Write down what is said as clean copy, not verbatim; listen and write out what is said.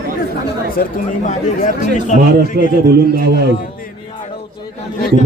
Sir, तुम्ही मागे घ्या, तुम्ही. महाराष्ट्राचा बुलंद आवाज.